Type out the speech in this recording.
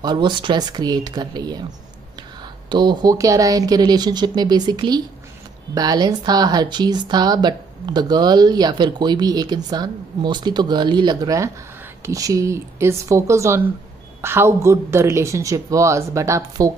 और वो stress create कर रही है। तो हो क्या रहा है इनके रिलेशनशिप में? बेसिकली बैलेंस था, हर चीज़ था, but the girl या फिर कोई भी एक इंसान, मोस्टली तो गर्ल ही लग रहा है कि she is focused on how good the relationship was, but आप